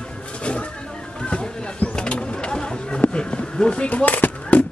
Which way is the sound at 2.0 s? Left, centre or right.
Left.